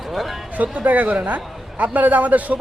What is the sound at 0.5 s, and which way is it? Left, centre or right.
A man's voice, right.